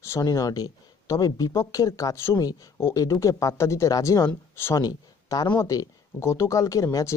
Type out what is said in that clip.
Sony নর্ডে। তবে বিপক্ষের Katsumi ও এডুকে পাত্তা দিতে রাজি নন সনি। তার মতে গতকালকের ম্যাচে।